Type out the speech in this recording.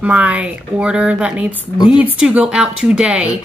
My order that needs to go out today.